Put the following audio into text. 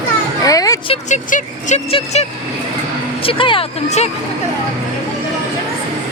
Evet, çık çık çık. Çık çık çık. Çık hayatım, çık.